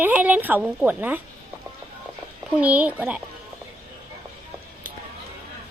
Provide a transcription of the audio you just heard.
ให้เล่นเขาวงกตนะ พรุ่งนี้ก็ได้